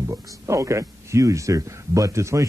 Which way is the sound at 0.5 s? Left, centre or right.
Right.